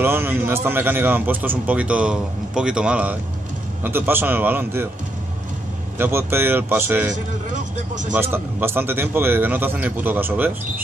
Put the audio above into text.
Balón en esta mecánica que han puesto es un poquito mala, ¿eh? No te pasan el balón, tío. Ya puedes pedir el pase bastante tiempo que no te hacen ni puto caso, ¿ves?